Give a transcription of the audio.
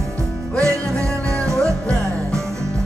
Waiting in with pride.